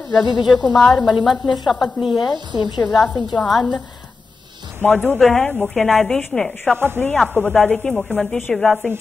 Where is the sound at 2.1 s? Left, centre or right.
Left.